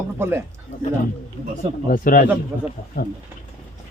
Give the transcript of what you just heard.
Basavaraj.